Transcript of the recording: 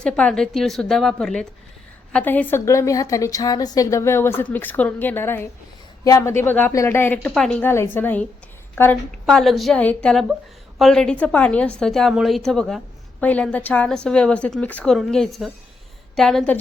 पांढरे तीळसुद्धा वापरलेत. आता हे सगळं मी हाताने छान असं एकदम व्यवस्थित मिक्स करून घेणार आहे. यामध्ये बघा, आपल्याला डायरेक्ट पाणी घालायचं नाही, कारण पालक जे आहे त्याला ऑलरेडीचं पाणी असतं. त्यामुळं इथं बघा, पहिल्यांदा छान असं व्यवस्थित मिक्स करून घ्यायचं. त्यानंतर.